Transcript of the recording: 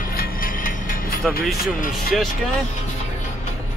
Ustawiliśmy mu ścieżkę.